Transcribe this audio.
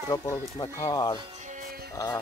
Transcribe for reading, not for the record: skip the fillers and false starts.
Trouble with my car.